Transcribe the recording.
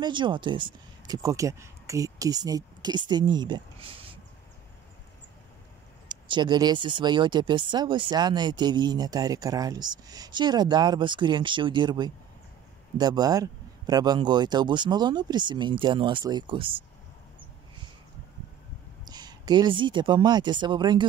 Medžiotojas, kaip kokia keistenybė. Čia galėsi svajoti apie savo senąją tėvynę, tarė karalius. Čia yra darbas, kurį anksčiau dirbai. Dabar, prabangoj, tau bus malonu prisiminti anuos laikus. Kai Elzytė pamatė savo brangius